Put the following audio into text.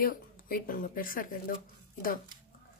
Wait பண்ணுங்க, பெருசாக இருக்கிறதோ இதான்.